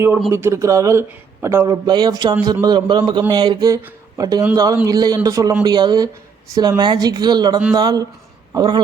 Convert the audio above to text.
முடித்திருக்கிறார்கள். But அவர்கள் play off chance என்பது ரொம்ப ரொம்ப கம்மியாக இருக்குது. பட் இருந்தாலும் இல்லை என்று சொல்ல முடியாது. சில மேஜிக்குகள் நடந்தால் அவர்கள்.